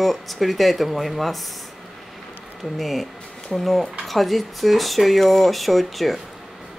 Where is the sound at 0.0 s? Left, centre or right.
Centre.